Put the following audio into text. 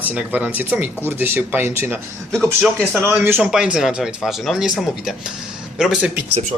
Na gwarancję. Co mi kurde się pajęczyna? Tylko przy oknie stanąłem, już mam pajęczynę na całej twarzy. No niesamowite. Robię sobie pizzę przy